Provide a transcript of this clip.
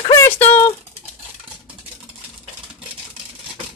Crystal.